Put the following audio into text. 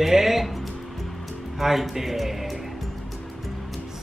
吐いて。